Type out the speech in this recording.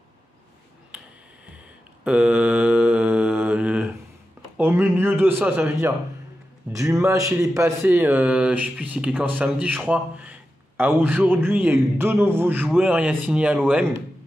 Au milieu de ça, ça veut dire du match, il est passé, je ne sais plus c'est quand, samedi je crois, à aujourd'hui, il y a eu deux nouveaux joueurs, il a signé à l'OM.